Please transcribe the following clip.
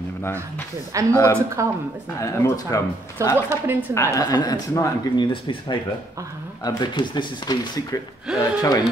You never know. And more to come, isn't it? And more to come. So what's happening tonight? And tonight I'm giving you this piece of paper because this is the secret challenge.